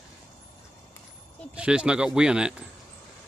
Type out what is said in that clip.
Sure it's not got wee on it?